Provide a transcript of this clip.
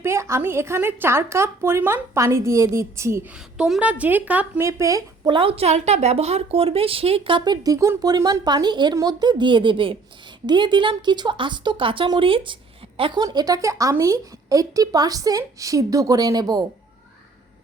আমি এখানে 4 কাপ পরিমাণ পানি দিয়ে দিচ্ছি। তোমরা যে কাপ মেপে পোলাও চালটা ব্যবহার করবে সেই কাপের দ্বিগুণ পরিমাণ পানি এর মধ্যে দিয়ে দেবে। দিয়ে দিলাম কিছু আস্ত কাঁচামরিচ। এখন এটাকে আমি 80% সিদ্ধ করে নেব।